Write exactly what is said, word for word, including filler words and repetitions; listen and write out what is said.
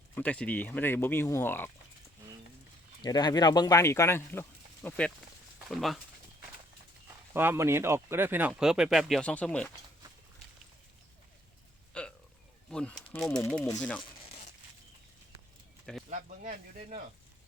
มันจะสิดีมันจะสิบ่มีหัวออก เดี๋ยวเดี๋ยวให้พี่น้องเบิ่งบางอีกก่อนนะลงลงเฟซคุณบ่ เพราะว่ามันนี้ออกก็ได้พี่น้องเผลอไปแป๊บเดียวสองสามมื้อ เออ พุ่นมุมมุมมุมมุมพี่น้อง รับเบิ่งงานอยู่ได้เนาะ